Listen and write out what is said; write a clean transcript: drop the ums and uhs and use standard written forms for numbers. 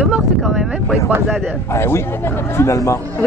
Morte quand même, hein, pour les croisades. Ah oui, finalement.